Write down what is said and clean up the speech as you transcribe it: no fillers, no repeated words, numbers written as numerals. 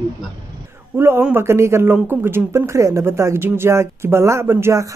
Ulo ong bakani kan longkum ke jing pen khre na bata ke jingja ki bala banja.